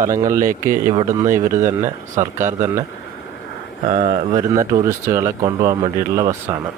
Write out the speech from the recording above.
സ്ഥലങ്ങളിലേക്ക് ഇവിടുന്ന് ഇവർ തന്നെ, സർക്കാർ തന്നെ വരുന്ന ടൂറിസ്റ്റുകളെ കൊണ്ടുപോകാൻ വേണ്ടിയിട്ടുള്ള ബസ്സാണ്.